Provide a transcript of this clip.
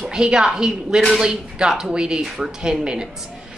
He literally got to weed eat for 10 minutes.